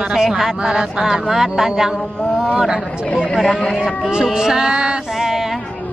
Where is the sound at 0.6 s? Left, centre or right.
Centre.